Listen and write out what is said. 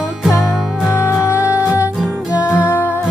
感が。